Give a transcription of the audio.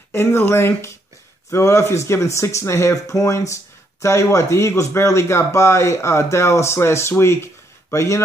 In the Linc, Philadelphia's given 6.5 points. Tell you what, the Eagles barely got by Dallas last week. But, you know,